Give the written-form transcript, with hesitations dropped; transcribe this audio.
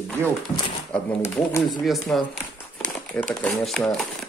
Дел одному богу известно. Это, конечно,